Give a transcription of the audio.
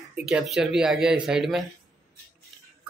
Capture भी आ गया इस साइड में।